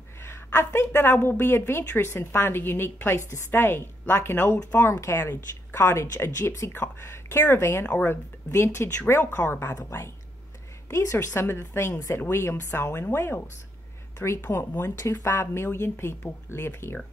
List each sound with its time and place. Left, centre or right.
0.2 s a woman's voice: left
3.2 s speech: left
3.5 s a woman's voice: left
7.8 s speech: left
8.1 s a woman's voice: left
10.9 s a woman's voice: left
11.1 s a woman's voice: left
11.9 s speech: left
12.2 s a woman's voice: left
14.1 s speech: left